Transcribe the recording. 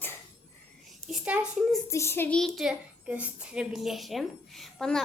İsterseniz dışarıyı da gösterebilirim. Bana.